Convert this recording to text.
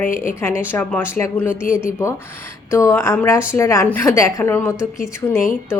এখানে সব মশলাগুলো দিয়ে দিব। তো আমরা আসলে রান্না দেখানোর মতো কিছু নেই। তো।